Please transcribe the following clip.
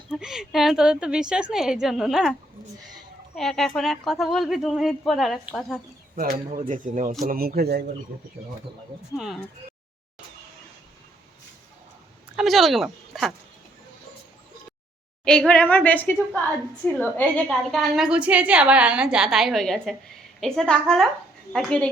হ্যাঁ, তোদের তো বিশ্বাস নেই এই জন্য না। এখন এক কথা বলবি, 2 মিনিট পর আর এক কথা। না, এরকমভাবে যেতে নেই, আসলে মুখে যাই বলে যেতে কেন লাগে। আমি চলে গেলাম, থাক। এই ঘরে আমার বেশ কিছু কাজ ছিল। এই যে কালকে আলনা গুছিয়েছি, আবার আলনা যা তাই হয়ে গেছে। এসে তাকালাম আর কি।